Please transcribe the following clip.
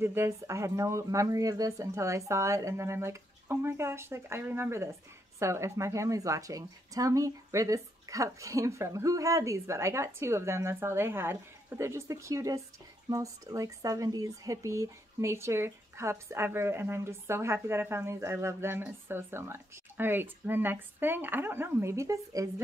Did this. I had no memory of this until I saw it, and then I'm like, oh my gosh, like I remember this. So if my family's watching, tell me where this cup came from. Who had these? But I got two of them. That's all they had. But they're just the cutest, most like 70s hippie nature cups ever. And I'm just so happy that I found these. I love them so, so much. All right, the next thing, I don't know, maybe this is the